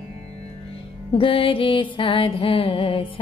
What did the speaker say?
ग रे सा ध.